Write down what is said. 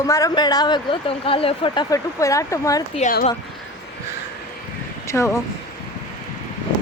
મારો મેળ આવે ગયો તો હું કાલે ફટાફટ ઉપર આટો મારતી આવા. જવો.